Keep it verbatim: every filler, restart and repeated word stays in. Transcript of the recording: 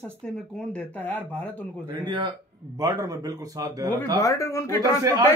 सस्ते में कौन देता है यार, भारत उनको दे। इंडिया बॉर्डर में बिल्कुल साथ दे रहा वो भी था। बॉर्डर उनके।